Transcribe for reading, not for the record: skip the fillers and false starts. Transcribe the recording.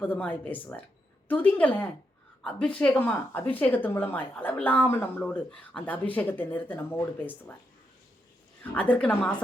அற்புதமாய் பேசுவார். துதிங்களேன், அபிஷேகத்தின் மூலமாய் அளவில்லாமல் நம்மளோடு அந்த அபிஷேகத்தை நிறுத்தி நம்மோடு பேசுவார். அதற்கு நம்ம.